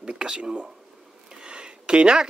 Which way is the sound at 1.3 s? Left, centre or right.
Right.